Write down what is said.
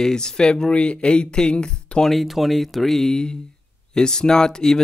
It's February 18th, 2023. It's not even